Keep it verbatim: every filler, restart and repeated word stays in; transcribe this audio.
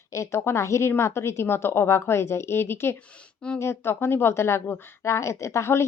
এ তখন আহিরির মা তো রীতিমতো অবাক হয়ে যায়। এইদিকে তখনই বলতে লাগলো, তাহলে।